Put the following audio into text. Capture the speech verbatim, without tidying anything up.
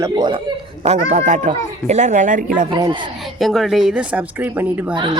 போகலாம். வாங்கப்பா காட்டுறோம். எல்லோரும் நல்லா இருக்கீங்களா ஃப்ரெண்ட்ஸ்? எங்களுடைய இதை சப்ஸ்கிரைப் பண்ணிட்டு பாருங்கள்.